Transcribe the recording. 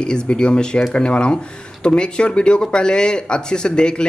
इस वीडियो में शेयर करने वाला हूं। तो make sure video को पहले अच्छे से देख लें।